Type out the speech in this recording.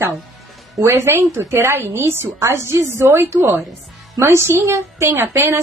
O evento terá início às 18 horas. Manchinha tem apenas